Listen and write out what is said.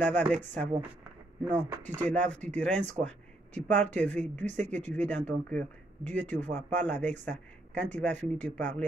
Laver avec savon. Non, tu te laves, tu te rinces quoi. Tu parles tes vœux, dis ce que tu veux dans ton cœur. Dieu te voit, parle avec ça. Quand tu vas finir de parler.